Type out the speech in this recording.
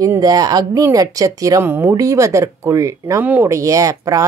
இந்த அக்னி நட்சத்திரம் முடிவதற்குள் நம்முடைய